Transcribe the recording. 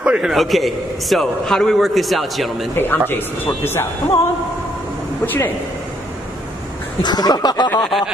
Okay, so how do we work this out, gentlemen? Hey, I'm Jason. Let's work this out. Come on. What's your name?